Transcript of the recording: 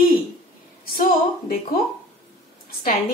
So देखो, standing.